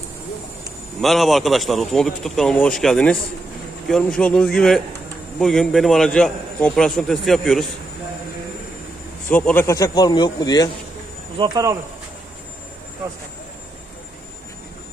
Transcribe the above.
Merhaba arkadaşlar, Otomobil Kutu kanalıma hoş geldiniz. Görmüş olduğunuz gibi bugün benim araca kompresyon testi yapıyoruz. Swaplarda kaçak var mı yok mu diye. Muzaffer abi. Nasıl?